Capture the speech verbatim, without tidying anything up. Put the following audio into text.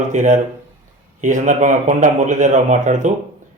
తీరారు. ఈ సందర్భంగా కొండా మురళీధర్రావు మాట్లాడుతూ.